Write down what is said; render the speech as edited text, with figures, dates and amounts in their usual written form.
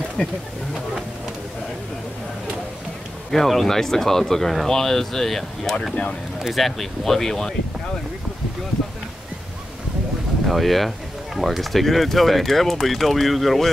Look how nice the clouds look right now. One is, yeah. Watered down in. Exactly. 1v1. Hey, Alan, are we supposed to be doing something? Hell yeah. Marcus taking You didn't tell me to gamble, but you told me he was going to win.